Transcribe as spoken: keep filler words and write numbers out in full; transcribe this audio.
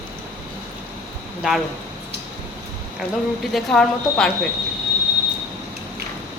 দারুণ, একদম রুটিতে খাওয়ার মতো পারফেক্ট।